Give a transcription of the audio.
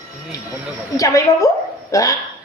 জামাইবাবু। হ্যাঁ?